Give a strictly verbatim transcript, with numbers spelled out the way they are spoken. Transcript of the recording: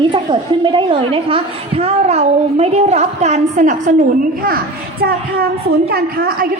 นี้จะเกิดขึ้นไม่ได้เลยนะคะ ถ้าเราไม่ได้รับการสนับสนุนค่ะ จากทางศูนย์การค้าอยุ